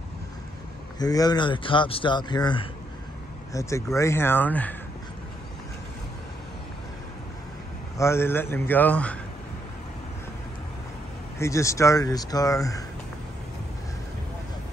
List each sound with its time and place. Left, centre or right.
0.9 s a man's voice: centre
8.0 s a man's voice: centre
11.3 s a man's voice: centre